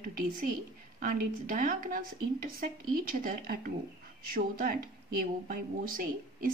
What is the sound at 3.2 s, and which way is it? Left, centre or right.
Speech, right.